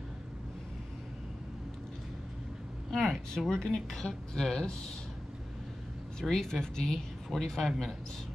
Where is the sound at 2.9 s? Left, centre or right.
Centre.